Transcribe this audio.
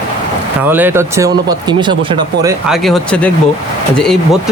তাহলে এটা হচ্ছে অনুপাত কি মিশাবো সেটা পরে, আগে হচ্ছে দেখব যে এই 32।